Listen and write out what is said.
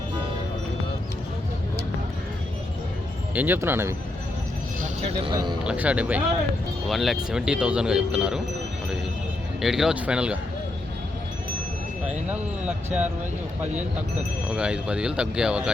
ఏం చెప్తున్నాను అవి? 1,70,000. 1,70,000, 1,70,000గా చెప్తున్నారు. మరి ఏడికి రావచ్చు ఫైనల్గా? ఫైనల్ 1,60,000, 10,000 తగ్గుతుంది. ఒక 5-10 వేలు తగ్గే అవకాశం.